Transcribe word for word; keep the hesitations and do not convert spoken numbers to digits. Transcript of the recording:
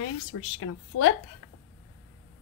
Okay, so we're just gonna flip.